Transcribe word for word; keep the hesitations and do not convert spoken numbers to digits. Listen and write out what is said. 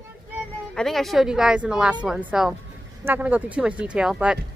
I think I showed you guys in the last one, so I'm not gonna go through too much detail, but.